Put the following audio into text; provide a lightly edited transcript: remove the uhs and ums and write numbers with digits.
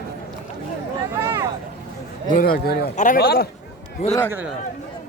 ধরে রাখ, ধরে রাখ। ধরে রাখ।